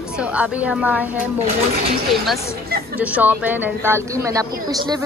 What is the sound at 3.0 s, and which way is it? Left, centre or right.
Speech, centre.